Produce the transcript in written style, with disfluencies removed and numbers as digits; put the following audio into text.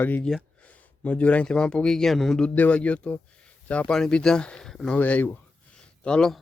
વાગી ગયા. મજૂર અહીંથી વાં પૂગી ગયા અને હું દૂધ દેવા ગયો તો ચા પાણી પીધા અને હવે આવ્યો. તો હાલો.